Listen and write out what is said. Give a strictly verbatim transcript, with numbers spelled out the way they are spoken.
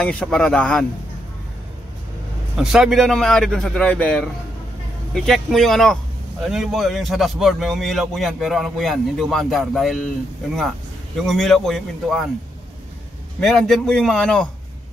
Sa paradahan. Ang sabi daw ng may-ari dun sa driver, i-check mo yung ano, alam niyo po, yung sa dashboard may umilaw po yan, pero ano po yan, hindi umaandar dahil yun nga, yung umilaw po yung pintuan. Meron din po yung mga ano,